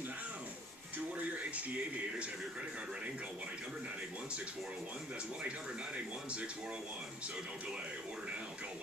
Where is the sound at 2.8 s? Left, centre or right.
Centre.